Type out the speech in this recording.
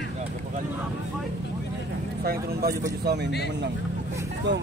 Ya, berapa kali menang? Saya yang turun baju, baju sama yang menang. Coba.